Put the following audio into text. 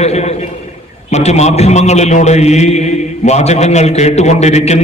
മറ്റു മാധ്യമങ്ങളിലൂടെ ഈ വാചകങ്ങൾ കേട്ടുകൊണ്ടിരിക്കുന്ന.